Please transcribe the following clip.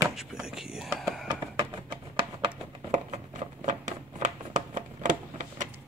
Back here.